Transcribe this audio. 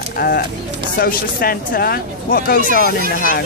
A social centre? What goes on in the house?